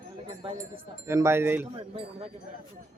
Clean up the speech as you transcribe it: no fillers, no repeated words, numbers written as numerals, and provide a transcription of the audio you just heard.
85,000.